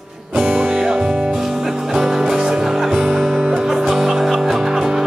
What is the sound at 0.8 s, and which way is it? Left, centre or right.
Speech, centre.